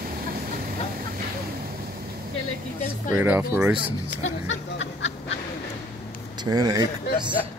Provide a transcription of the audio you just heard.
It's great operations out here. 10 acres.